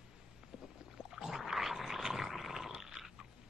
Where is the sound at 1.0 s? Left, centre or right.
Centre.